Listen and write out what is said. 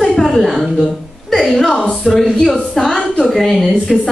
Stai parlando? Del nostro, il Dio Santo che sta.